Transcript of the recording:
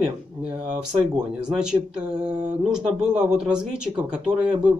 В Сайгоне, значит, нужно было вот разведчиков, которые бы